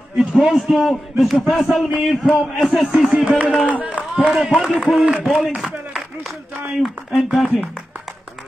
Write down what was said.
It goes to Mr. Faisal Mir from SSCC Bemina for a wonderful bowling spell at a crucial time and batting.